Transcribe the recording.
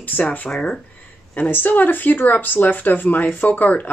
Sapphire, and I still had a few drops left of my FolkArt